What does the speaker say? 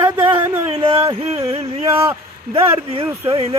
Neden öyle Hülya, derdin söyle.